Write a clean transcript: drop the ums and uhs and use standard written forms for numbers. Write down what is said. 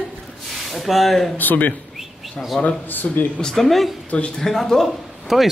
Pai. Subir. Agora subir. Você também? Tô de treinador. Então é isso.